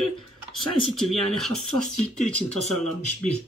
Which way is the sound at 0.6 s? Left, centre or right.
Centre.